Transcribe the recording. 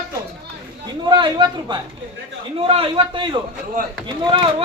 250 ರೂಪಾಯಿ, 255, 260.